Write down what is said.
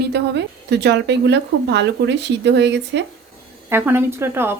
নিতে হবে। তো জলপাইগুলো খুব ভালো করে সিদ্ধ হয়ে গেছে। এখন আমি চুলাটা অফ।